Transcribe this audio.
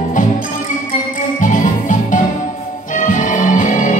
(no speech)